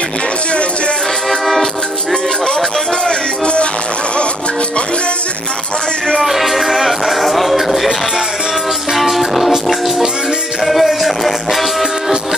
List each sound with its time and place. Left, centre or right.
1.4 s music: centre
3.1 s music: left
6.1 s music: centre
8.9 s music: centre
10.6 s music: centre